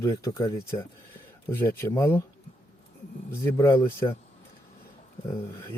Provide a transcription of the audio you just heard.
Як то кажеться, вже чимало зібралося.